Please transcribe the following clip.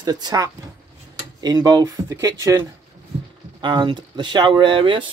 The tap in both the kitchen and the shower areas.